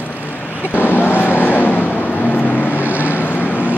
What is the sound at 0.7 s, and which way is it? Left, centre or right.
Vehicle, left.